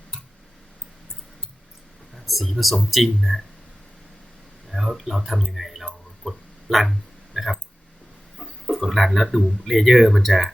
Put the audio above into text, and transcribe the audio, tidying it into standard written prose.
สีผสมจริงนะ แล้วเราทำยังไงเรากด run นะครับ กด run แล้วดู layer มันจะ